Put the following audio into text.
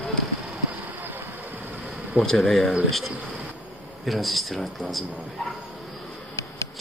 Otele yerleştim. Biraz istirahat lazım abi.